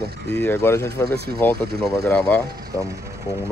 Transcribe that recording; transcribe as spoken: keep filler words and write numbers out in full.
E agora a gente vai ver se volta de novo a gravar. Estamos com um